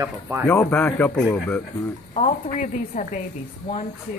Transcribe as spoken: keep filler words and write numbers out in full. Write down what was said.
Y'all back up a little bit. All right. All three of these have babies. One, two.